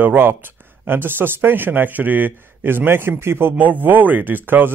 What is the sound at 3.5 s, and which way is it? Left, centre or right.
A man's voice, right.